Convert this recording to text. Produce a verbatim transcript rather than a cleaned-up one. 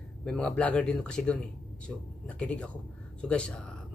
May mga vlogger din kasi doon eh. So nakinig ako. So guys, uh,